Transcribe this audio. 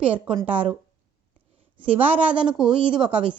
పేర్కొంటారు. శివారాధనకు ఇది ఒక